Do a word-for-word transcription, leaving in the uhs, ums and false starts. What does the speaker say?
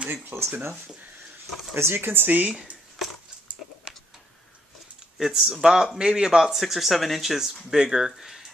Close enough. As you can see, it's about maybe about six or seven inches bigger.